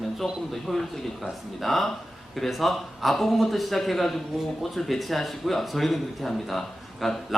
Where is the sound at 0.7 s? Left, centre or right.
Right.